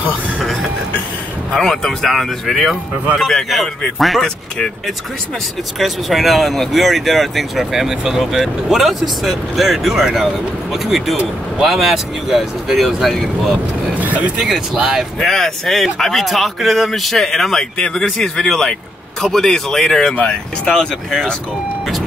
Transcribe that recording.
I don't want thumbs down on this video. I'm gonna be like, this kid. It's Christmas. It's Christmas right now, and like we already did our things for our family for a little bit. What else is there to do right now? Like, what can we do? Why I'm asking you guys, this video is not even gonna go up today. I be thinking it's live. Yes, hey, I be talking to them and shit, and I'm like, damn, they're gonna see this video like a couple days later, and like, Style is a Periscope.